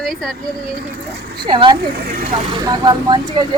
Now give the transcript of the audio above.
Surgery చేసిండు. శవాన్ని మాకు వాళ్ళు మంచిగా.